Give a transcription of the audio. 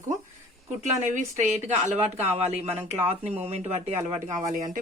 కుట్లు అనేవి స్ట్రైట్గా అలవాటు కావాలి, మనం క్లాత్ని మూమెంట్ బట్టి అలవాటు కావాలి అంటే.